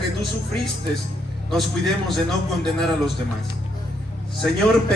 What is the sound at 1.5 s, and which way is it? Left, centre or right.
A man's voice, centre.